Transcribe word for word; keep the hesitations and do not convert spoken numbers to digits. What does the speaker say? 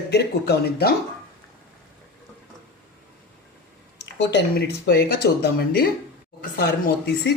దగ్గర కుక్ అవనిద్దాం. ఓ ten minutes పోయాక చూద్దామండి. ఒకసారి మూత తీసి.